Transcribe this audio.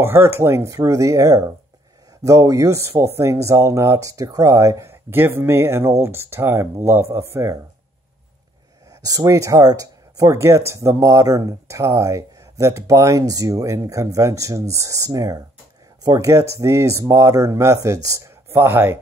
hurtling through the air. Though useful things I'll not decry, give me an old-time love affair. Sweetheart, forget the modern tie that binds you in convention's snare. Forget these modern methods, fie,